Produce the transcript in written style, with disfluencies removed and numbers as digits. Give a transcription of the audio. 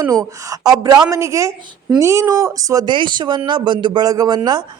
ಅಬ್ರಾಮನಿಗೆ, ನೀನು ಸ್ವದೇಶವನ್ನ, ಬಂಧು ಬಳಗವನ್ನ.